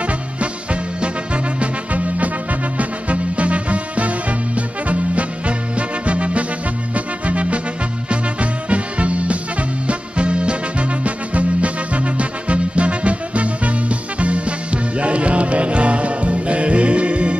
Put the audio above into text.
Ja, ja, wenn alle